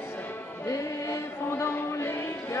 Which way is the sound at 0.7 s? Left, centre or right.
Left.